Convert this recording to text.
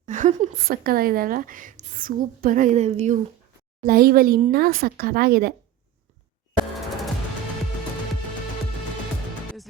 ಸಕ್ಕತ್ತಾಗಿದೆ ಅಲ್ಲ? ಸೂಪರಾಗಿದೆ ವ್ಯೂ. ಲೈವಲ್ಲಿ ಇನ್ನೂ ಸಕ್ಕತ್ತಾಗಿದೆ.